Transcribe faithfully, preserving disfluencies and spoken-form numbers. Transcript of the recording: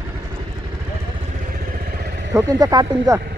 ठोकिन्छ, काटिन्छ।